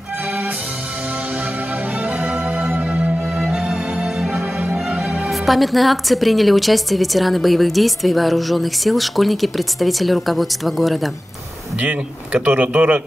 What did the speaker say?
В памятной акции приняли участие ветераны боевых действий, вооруженных сил, школьники, представители руководства города. День, который дорог.